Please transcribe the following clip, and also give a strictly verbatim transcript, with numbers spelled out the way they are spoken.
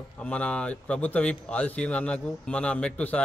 మన ప్రభుత్వ విప్ ఆదిశీన్ అన్నకు, మన మెట్టు.